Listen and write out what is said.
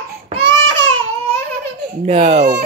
No.